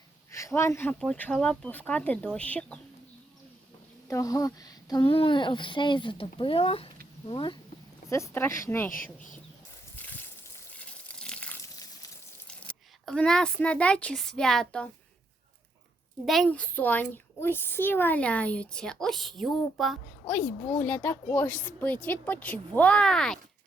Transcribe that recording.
Шланга почала пускати дощик, тому все і затопило. О, це страшне щось. В нас на дачі свято. День сонь. Усі валяються. Ось Юпа, ось Буля також спить. Відпочивай.